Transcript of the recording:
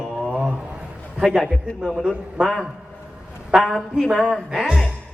ถ้าอยากจะขึ้นเมืองมนุษย์มา ตามพี่มา เอ้ย